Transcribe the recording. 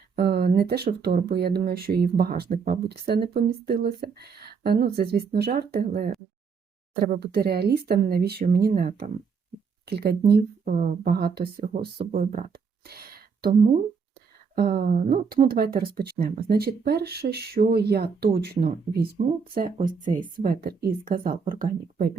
Не те, що в торбу, я думаю, що і в багажник, мабуть, все не помістилося. Ну, це, звісно, жарти, але треба бути реалістом, навіщо мені на там кілька днів багато всього з собою брати. Тому давайте розпочнемо. Значить, перше, що я точно візьму, це ось цей светр із Gazzal Organic Baby.